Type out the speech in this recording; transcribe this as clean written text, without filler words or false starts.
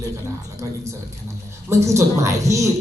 เรือกระดาษแล้วก็ insert แค่นั้นเลย มันคือจดหมายที่